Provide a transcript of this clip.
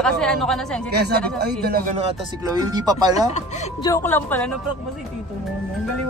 Kasi ano ka na, sensitive ka na Kaya sabi ko, ay, dalaga na ata si Chloe. Hindi pa pala. Joke lang pala, na-prank mo si tito mo. No? Ang galing.